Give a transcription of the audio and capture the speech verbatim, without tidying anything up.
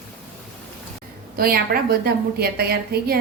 તો અહીંયા આપણા બધા મુઠિયા તૈયાર થઈ ગયા.